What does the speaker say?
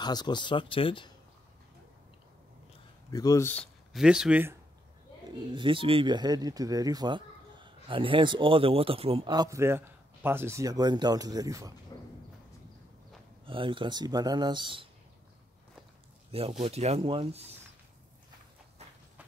Has constructed, because this way we are heading to the river, and hence all the water from up there passes here going down to the river. You can see bananas. They have got young ones.